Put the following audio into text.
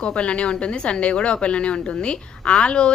ఓపెన్లోనే ఉంటుంది, సండే కూడా ఓపెన్లోనే ఉంటుంది. All over.